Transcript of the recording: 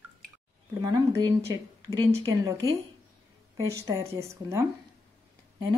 ఇప్పుడు మనం green చికెన్లోకి paste తయారు చేసుకుందాం. నేను